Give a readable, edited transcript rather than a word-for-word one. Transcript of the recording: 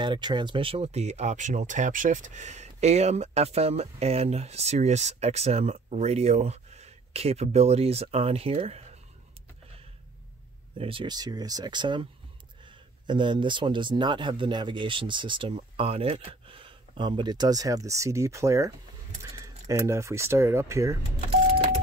Transmission with the optional tap shift, AM, FM, and Sirius XM radio capabilities on here. There's your Sirius XM. And then this one does not have the navigation system on it, but it does have the CD player. And if we start it up here,